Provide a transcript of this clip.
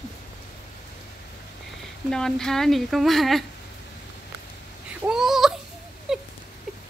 นอนท่านี้ก็มา อู้ย